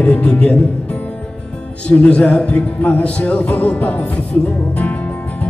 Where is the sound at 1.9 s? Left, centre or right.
Left.